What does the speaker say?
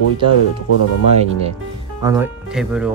置いてあるところの前にね、あのテーブルを。